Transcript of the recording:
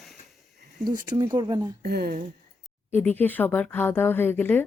দুষ্টুমি করবে না। হ্যাঁ। এদিকে সবার খাওয়া দাওয়া হয়ে গেলে।